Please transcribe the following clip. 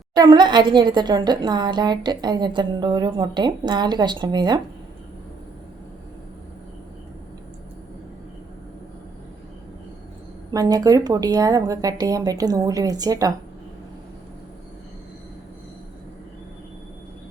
നമ്മൾ അരിഞ്ഞെടുത്തിട്ടുണ്ട്, നാലായിട്ട് അരിഞ്ഞെടുത്തിട്ടുണ്ട്. ഓരോ മുട്ടയും 4 കഷ്ണം വീതം. മഞ്ഞക്കൊരു പൊടിയാതെ നമുക്ക് കട്ട് ചെയ്യാൻ പറ്റും നൂല് വെച്ച് കേട്ടോ.